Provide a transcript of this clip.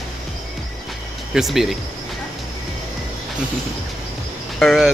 Here's the beauty. Our